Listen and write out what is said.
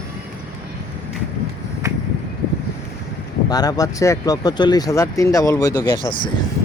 ভাড়া পাচ্ছে 1,40,000, 3 ডাবল বৈধ গ্যাস আছে।